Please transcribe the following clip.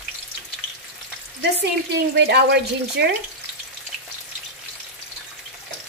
The same thing with our ginger.